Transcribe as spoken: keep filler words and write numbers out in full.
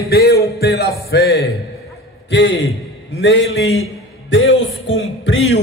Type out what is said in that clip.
Recebeu pela fé, que nele Deus cumpriu.